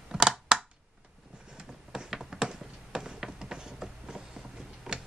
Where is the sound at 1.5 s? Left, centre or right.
Centre.